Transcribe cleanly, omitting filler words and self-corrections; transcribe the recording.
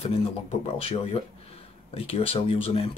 In the logbook, but I'll show you it. EQSL username,